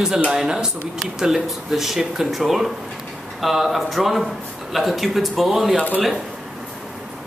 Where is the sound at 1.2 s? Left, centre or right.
Centre.